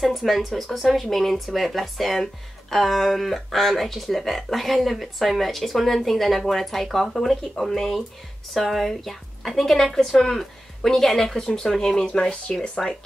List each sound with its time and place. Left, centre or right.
0.0 s speech: centre; by 12.4 s left
12.8 s speech: centre